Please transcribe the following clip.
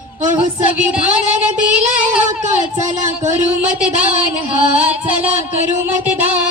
अहो, संविधानानं दिलाय हक्क, चला करू मतदान, हा चला करू मतदान.